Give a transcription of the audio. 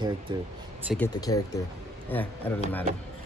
Character to get the character. Yeah, that doesn't matter.